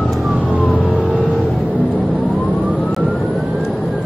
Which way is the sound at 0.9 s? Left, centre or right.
Right.